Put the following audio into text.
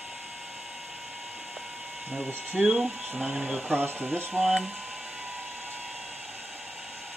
That was two, so now I'm going to go across to this one.